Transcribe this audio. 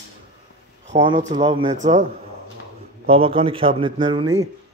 Խոհանոցը լավ մեծ է, բավականի քաբինետներ ունի։